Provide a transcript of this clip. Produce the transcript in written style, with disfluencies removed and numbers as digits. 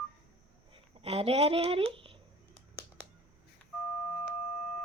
अरे अरे अरे.